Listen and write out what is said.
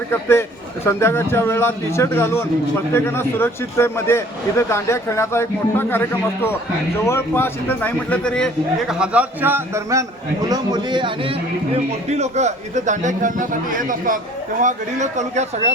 करते संध्याकाळच्या वेळेला टी शर्ट घालून प्रत्येकांना सुरक्षिततेमध्ये इथे दांडिया खेळण्याचा एक मोठा कार्यक्रम असतो. जवळपास इथे नाही म्हटलं तरी 1000च्या दरम्यान मुलं, मुली आणि हे मोठी लोक इथे दांडिया खेळण्यासाठी येत असतात. तेव्हा गडहिंग्लज तालुक्यात सगळ्यात.